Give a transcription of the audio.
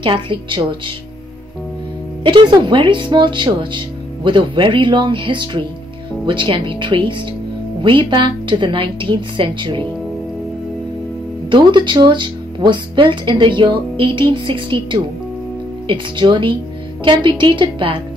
Catholic Church. It is a very small church with a very long history which can be traced way back to the 19th century. Though the church was built in the year 1862, its journey can be dated back